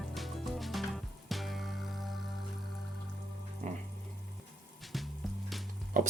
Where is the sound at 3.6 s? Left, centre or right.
Right.